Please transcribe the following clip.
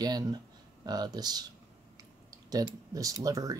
Again, this lever